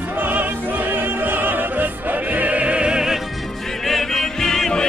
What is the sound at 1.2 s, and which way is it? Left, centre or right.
Opera, right.